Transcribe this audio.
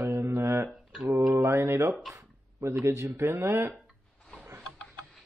And line it up with the gudgeon pin there.